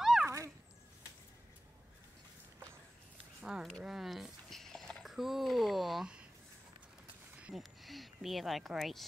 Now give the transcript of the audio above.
All right. Cool. Be like right.